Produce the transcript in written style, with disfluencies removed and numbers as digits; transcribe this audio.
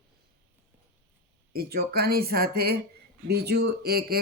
એ ચોખાની સાથે બીજું એક.